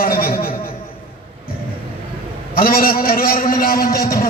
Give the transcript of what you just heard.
അതുപോലെ കരുവാരക്കുണ്ട് ഗ്രാമപഞ്ചായത്ത്.